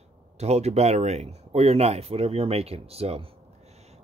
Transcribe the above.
To hold your batarang or your knife, whatever you're making. So.